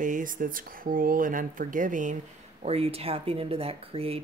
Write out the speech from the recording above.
Space that's cruel and unforgiving, or are you tapping into that creativity?